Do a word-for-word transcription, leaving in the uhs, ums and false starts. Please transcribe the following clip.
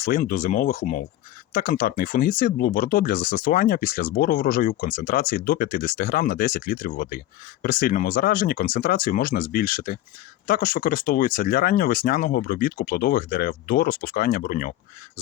Рослин до зимових умов. Та контактний фунгіцид Blue Bordeaux для застосування після збору врожаю в концентрації до п'ятдесяти грам на десять літрів води. При сильному зараженні концентрацію можна збільшити. Також використовується для ранньовесняного обробітку плодових дерев до розпускання бруньок.